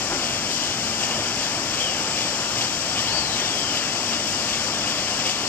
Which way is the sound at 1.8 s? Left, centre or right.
Left.